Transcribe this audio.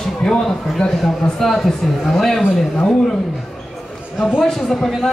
Чемпионов, когда ты там на статусе, на левеле, на уровне. Но больше запоминается.